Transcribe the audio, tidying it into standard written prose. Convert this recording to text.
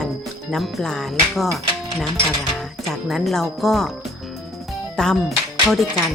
น้ำปลาแล้วก็น้ำปลาร้าจากนั้นเราก็ ตำเข้าด้วยกัน